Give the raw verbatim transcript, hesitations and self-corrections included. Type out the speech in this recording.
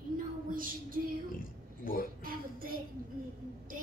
You know what we should do? What? Have a day.